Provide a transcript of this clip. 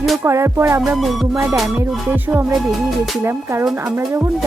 করার পর আমরা মুরগুমা ড্যামের উদ্দেশ্যেও আমরা বেরিয়ে গেছিলাম, কারণ আমরা যখন